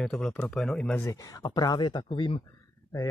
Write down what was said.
To bylo propojeno i mezi. A právě takovým